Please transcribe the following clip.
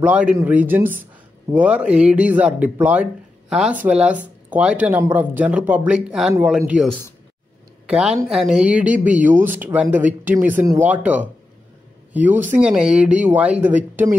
Deployed in regions where AEDs are deployed, as well as quite a number of general public and volunteers. Can an AED be used when the victim is in water? Using an AED while the victim